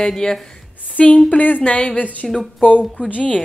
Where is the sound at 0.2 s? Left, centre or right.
Left.